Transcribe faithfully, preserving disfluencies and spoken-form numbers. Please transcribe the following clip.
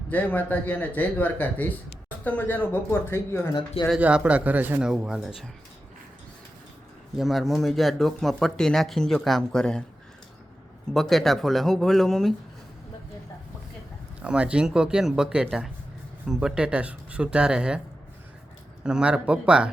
જય માતાજી અને જય દ્વારકાધીશ. મસ્ત મજાનો બપોર થઈ ગયો છે ને અત્યારે જો આપણા ઘરે છે ને આવું હાલે છે. જે મારી મમ્મી જ્યાં ડોકમાં પટ્ટી નાખીને જો કામ કરે છે, બકેટા ફોલે. હું બોલો મમ્મી? આમાં ઝીંકો કે ને બકેટા, બટેટા સુધારે છે. અને મારા પપ્પા.